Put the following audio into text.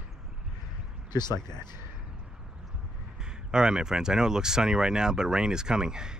Just like that. All right, my friends, I know it looks sunny right now, but rain is coming.